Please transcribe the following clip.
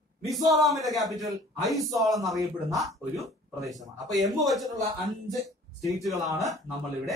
മിസോറാമിന്റെ capital Aizawl എന്നറിയപ്പെടുന്ന ഒരു പ്രദേശമാണ്. അപ്പൊ എം വെച്ചിട്ടുള്ള 5 സ്റ്റേറ്റുകളാണ് നമ്മൾ ഇവിടെ.